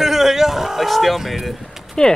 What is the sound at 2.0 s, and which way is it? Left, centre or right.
Speech, centre.